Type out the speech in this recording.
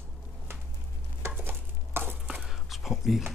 Let's pop me